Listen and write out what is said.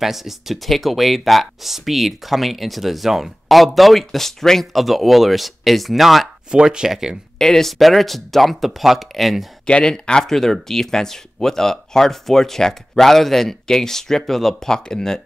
Is to take away that speed coming into the zone. Although the strength of the Oilers is not forechecking, it is better to dump the puck and get in after their defense with a hard forecheck rather than getting stripped of the puck in the